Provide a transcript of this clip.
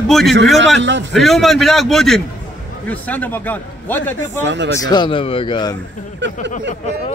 Pudding, human black pudding. You son of a gun. What the difference? Son of a gun. Son of a gun.